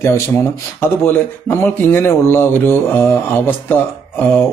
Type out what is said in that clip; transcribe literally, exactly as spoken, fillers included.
അത്യാവശ്യമാണ്. അതുപോലെ നമ്മൾക്ക് ഇങ്ങനെയുള്ള ഒരു അവസ്ഥ.